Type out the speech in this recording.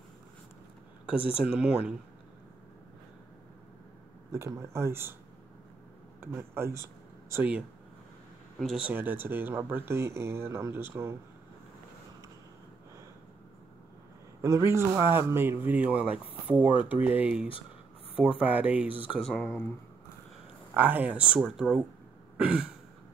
Because it's in the morning. Look at my ice. Look at my ice. So yeah, I'm just saying that today is my birthday, and I'm just going to. And the reason why I haven't made a video in like 4 or 3 days, 4 or 5 days, is because I had a sore throat.